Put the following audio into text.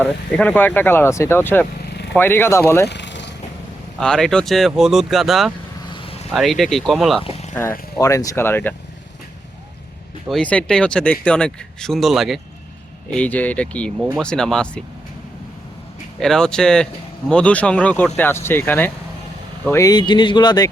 এখানে কয়েকটা কালার আছে। এটা হচ্ছে খয়েরি গাদা বলে, আর এটা হচ্ছে হলুদ গাদা, আর এইটা কি কমলা, হ্যাঁ অরেঞ্জ কালার এটা। তো এই সাইডটাই হচ্ছে দেখতে অনেক সুন্দর লাগে। এই যে এটা কি মৌমাছি না মাছি, এরা হচ্ছে মধু সংগ্রহ করতে আসছে এখানে। তো এই জিনিসগুলা।